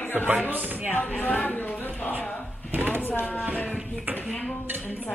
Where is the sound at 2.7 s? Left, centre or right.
Right.